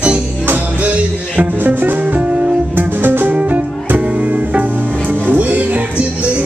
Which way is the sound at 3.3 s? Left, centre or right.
Right.